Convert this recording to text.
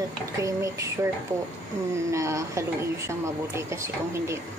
Okay, make sure po na haluin nyo siyang mabuti kasi kung hindi,